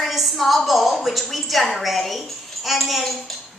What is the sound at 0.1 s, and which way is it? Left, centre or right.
A woman's voice, centre.